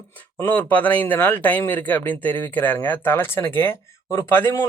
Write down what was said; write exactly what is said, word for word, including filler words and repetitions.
இன்னும் ஒரு பதினைந்து நாள் டைம் இருக்குது அப்படின்னு தெரிவிக்கிறாருங்க. தலைச்சனுக்கு ஒரு பதிமூணு.